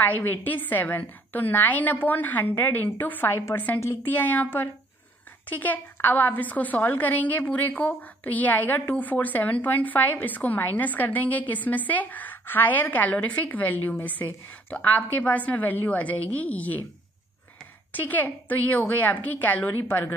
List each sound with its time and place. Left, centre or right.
0.0 s a woman's voice: left
17.9 s a woman's voice: left